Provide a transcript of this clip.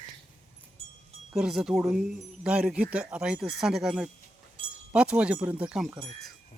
कर्जत ओढून डायरेक्ट इथं. आता इथं संध्याकाळ 5 वाजेपर्यंत काम करायचं.